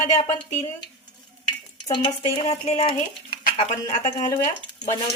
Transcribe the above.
मध्ये आपण 3 चम्मच तेल घातलेलं आहे. आपण आता घालूया बनवले.